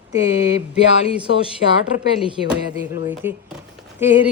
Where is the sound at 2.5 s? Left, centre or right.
Centre.